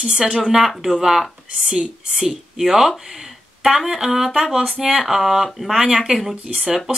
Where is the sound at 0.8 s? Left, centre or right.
Centre.